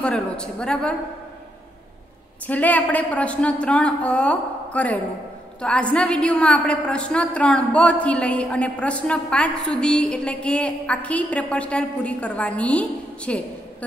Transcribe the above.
કરેલો છે, બરાબર? છેલ્લે આપણે પ્રશ્ન 3 અ કરેલો. તો આજના વિડીયોમાં આપણે પ્રશ્ન 3 બ થી લઈ અને પ્રશ્ન 5 સુધી, એટલે કે આખી પેપર સ્ટાઇલ પૂરી કરવાની છે. તો